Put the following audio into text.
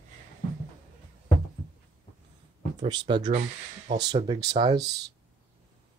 First bedroom, also big size.